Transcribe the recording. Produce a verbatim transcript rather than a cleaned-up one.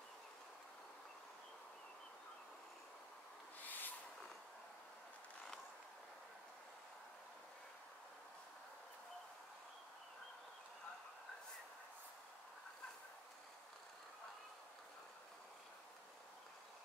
(no speech)